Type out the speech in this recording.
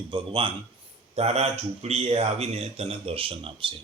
ભગવાન તારા ઝૂંપડીએ આવીને તને દર્શન આપશે.